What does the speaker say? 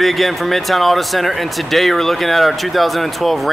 Again from Midtown Auto Center, and today we're looking at our 2012